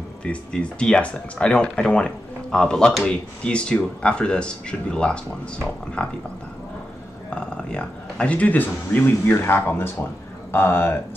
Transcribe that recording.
These DS things. I don't want to. But luckily, these two after this should be the last ones, so I'm happy about that. Yeah, I did do this really weird hack on this one.